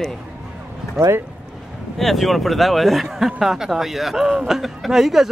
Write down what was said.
Right? Yeah, if you want to put it that way. Yeah. No, you guys